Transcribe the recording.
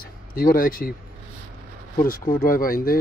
You got to actually put a screwdriver in there.